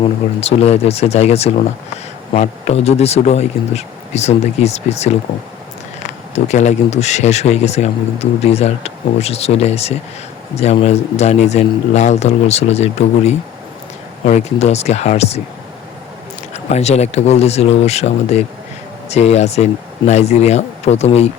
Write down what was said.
মনে করেন চলে যাইতেছে, জায়গা ছিল না। মাঠটাও যদি ছোটো হয় কিন্তু পিছন থেকে স্পেস ছিল কম। তো খেলা কিন্তু শেষ হয়ে গেছে। আমরা কিন্তু রেজাল্ট অবশ্য চলে এসেছে যে আমরা জানি যে লাল দল করছিল যে ডুগুরি, ওরা কিন্তু আজকে হারছে। পানশাল একটা গোল দিয়েছিল অবশ্য আমাদের যে আছে নাইজেরিয়া, প্রথমেই।